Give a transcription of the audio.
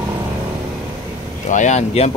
So ayan, diyan po.